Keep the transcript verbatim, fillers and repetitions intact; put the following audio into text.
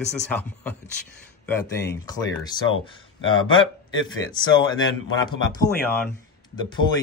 This is how much that thing clears. So, uh, but it fits. So, and then when I put my pulley on, the pulley